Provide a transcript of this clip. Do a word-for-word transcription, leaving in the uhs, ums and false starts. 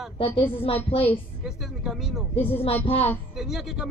That this is my place. Que este es mi camino. This is my path. Tenía que caminar.